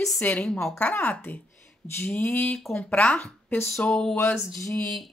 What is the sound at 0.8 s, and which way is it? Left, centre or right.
A woman's voice, left.